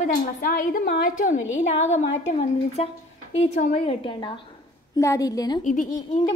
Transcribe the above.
9-ാം class. ആ, ഇത് മാറ്റമൊന്നുമില്ല. ഈ ലാകെ മാറ്റം വന്നെന്ന് വെച്ചാൽ ഈ ചുമര് കെട്ടിയണ്ടാ. എന്താ അതില്ലേനു? ഇത് ഇതിന്റെ.